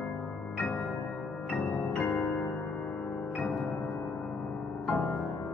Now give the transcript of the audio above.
(no speech)